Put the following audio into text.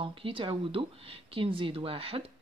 Donc يتعودوا كي نزيد واحد.